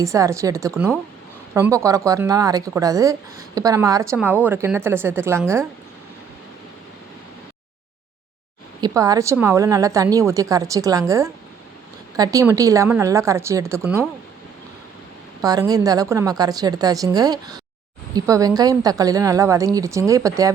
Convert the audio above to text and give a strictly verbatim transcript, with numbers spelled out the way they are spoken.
அரைச்சி எடுத்துக்கணும். ரொம்ப குறை குறைனாலும் அரைக்கக்கூடாது. இப்போ நம்ம அரைச்ச மாவை ஒரு கிண்ணத்தில் சேர்த்துக்கலாங்க. இப்போ அரைச்ச மாவில் நல்லா தண்ணியை ஊற்றி கரைச்சிக்கலாங்க. கட்டி மட்டும் இல்லாமல் நல்லா கரைச்சி எடுத்துக்கணும். பாருங்கள், இந்த அளவுக்கு நம்ம கரைச்சி எடுத்தாச்சுங்க. இப்போ வெங்காயம் தக்காளிலாம் நல்லா வதங்கிடுச்சுங்க. இப்போ தேவை.